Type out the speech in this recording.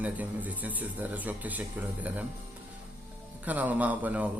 Dinlediğiniz için sizlere çok teşekkür ederim. Kanalıma abone olun.